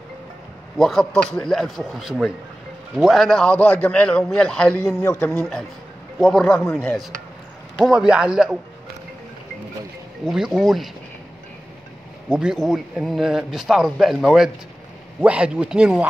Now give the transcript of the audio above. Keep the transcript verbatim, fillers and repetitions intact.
وقد تصل إلى ألف وخمسمية، وأنا أعضاء الجمعية العمومية الحاليين مية وتمانين ألف. وبالرغم من هذا هما بيعلقوا وبيقول وبيقول إن بيستعرض بقى المواد واحد واثنين.